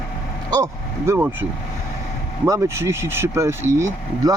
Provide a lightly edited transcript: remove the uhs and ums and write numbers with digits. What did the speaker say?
O, wyłączył. Mamy 33 PSI. Dla